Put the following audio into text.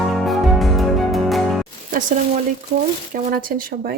আসসালামু আলাইকুম, কেমন আছেন সবাই?